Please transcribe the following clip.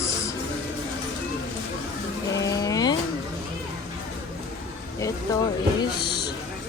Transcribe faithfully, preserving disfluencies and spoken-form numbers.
And ito is